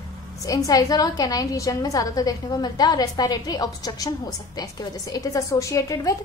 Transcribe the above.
Incisor और canine reason में ज्यादातर देखने को मिलता है और रेस्पिरेटरी ऑब्स्ट्रक्शन हो सकते हैं इसकी वजह से। It is associated with